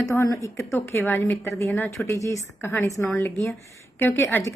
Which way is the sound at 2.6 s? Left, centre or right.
Left.